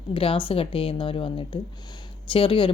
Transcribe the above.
Grass cut ചെയ്യുന്നവർ വന്നിട്ട് ചെറിയൊരു.